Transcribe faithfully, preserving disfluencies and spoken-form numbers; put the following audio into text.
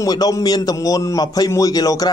មួយដុំមានទម្ងន់ម្ភៃមួយគីឡូក្រាម។